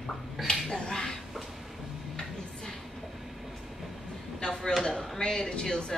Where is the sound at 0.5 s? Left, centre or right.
Centre.